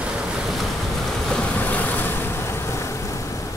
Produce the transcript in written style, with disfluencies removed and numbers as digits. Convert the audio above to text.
(no speech)